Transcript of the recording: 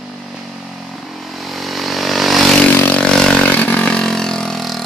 (no speech)